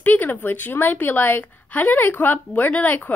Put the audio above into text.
Speaking of which, you might be like, how did I crop, where did I